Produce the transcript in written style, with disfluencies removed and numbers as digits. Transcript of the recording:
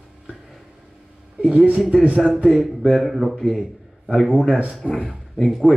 Y es interesante ver lo que algunas encuestas.